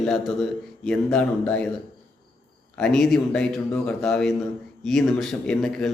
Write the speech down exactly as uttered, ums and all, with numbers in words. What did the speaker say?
ഇല്ലാത്തത്? എന്താണ് ഉണ്ടായത്? അനീതി ഉണ്ടായിട്ടുണ്ടോ കർത്താവേ എന്ന് ഈ നിമിഷം എന്നെ കേൾ.